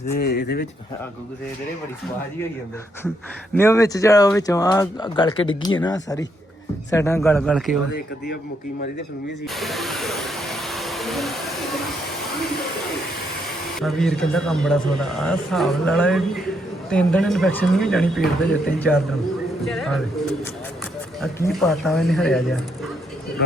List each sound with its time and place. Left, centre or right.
0.1 s speech: left
3.5 s speech: centre
9.6 s hair dryer: centre
13.7 s speech: centre
19.6 s a sound: centre
21.2 s speech: centre